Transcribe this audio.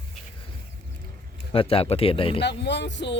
มาจากประเทศใดนี่ บักม่วงสุ